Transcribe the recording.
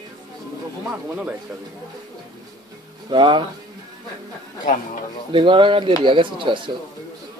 Si profumava come non è capito. Va. Dico alla galleria, che è successo?